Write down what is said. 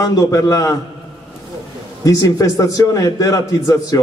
Per la disinfestazione e derattizzazione.